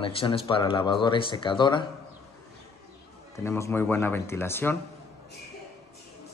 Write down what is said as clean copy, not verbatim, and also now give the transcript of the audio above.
Conexiones para lavadora y secadora. Tenemos muy buena ventilación.